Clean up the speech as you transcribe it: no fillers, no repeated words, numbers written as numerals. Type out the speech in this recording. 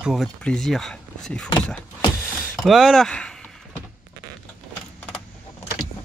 Pour votre plaisir, c'est fou ça. Voilà.